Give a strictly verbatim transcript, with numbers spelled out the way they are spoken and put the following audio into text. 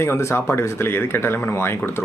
நீங்கள் வந்து சாப்பாடு விஷயத்தில் எது கேட்டாலுமே நம்ம வாங்கி கொடுத்துருவோம்.